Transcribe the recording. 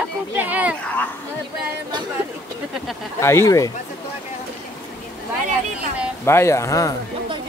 Ahí ve. Vaya, ajá.